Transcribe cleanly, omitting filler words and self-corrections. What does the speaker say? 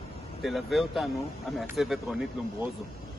תלווה אותנו המעצבת רונית לומברוזו.